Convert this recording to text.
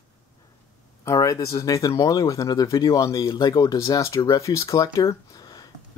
Alright, this is Nathan Morley with another video on the LEGO Disaster Refuse Collector.